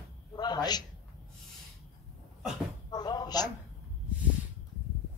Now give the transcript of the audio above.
Sabay? 2 time?